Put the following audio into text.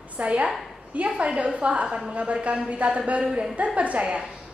Saya, Dia Farida Ulfah, akan mengabarkan berita terbaru dan terpercaya.